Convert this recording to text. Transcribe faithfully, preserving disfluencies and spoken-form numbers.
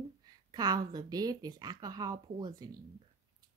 Cause of death is alcohol poisoning.